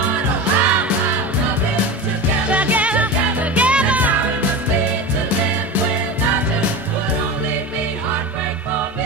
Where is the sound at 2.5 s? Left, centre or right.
Right.